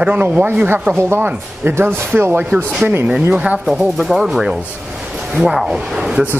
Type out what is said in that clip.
I don't know why you have to hold on. It does feel like you're spinning and you have to hold the guardrails. Wow, this is